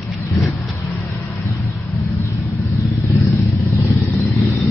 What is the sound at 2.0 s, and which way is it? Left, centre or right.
Vehicle, left.